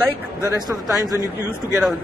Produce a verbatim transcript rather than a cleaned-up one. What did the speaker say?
Like the rest of the times when you used to get a